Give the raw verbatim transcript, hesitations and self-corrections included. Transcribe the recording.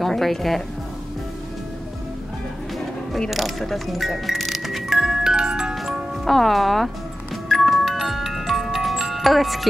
Don't break it. Wait, it also does music. Aw. Oh, that's cute.